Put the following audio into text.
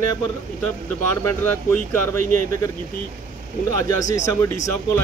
आं, पर उत्थै डिपार्टमेंट दा कोई कार्रवाई निं अजें तगर कीती। हून अज्ज अस इस समें डीसी साहब कोल।